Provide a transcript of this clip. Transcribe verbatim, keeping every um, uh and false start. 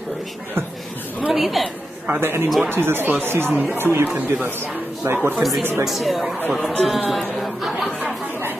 Not even. Are there any more teasers for season two you can give us? Like what can we For season expect two. for season two?